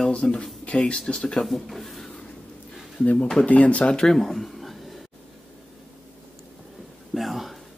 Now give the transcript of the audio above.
Nails in the case, just a couple. And then we'll put the inside trim on. Now,